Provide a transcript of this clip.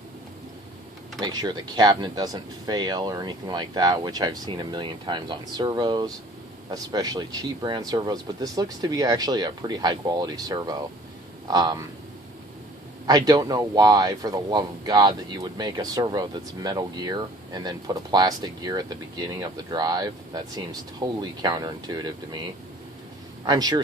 Make sure the cabinet doesn't fail or anything like that, which I've seen a million times on servos, especially cheap brand servos, but this looks to be actually a pretty high quality servo. I don't know why, for the love of God, that you would make a servo that's metal gear and then put a plastic gear at the beginning of the drive. That seems totally counterintuitive to me. I'm sure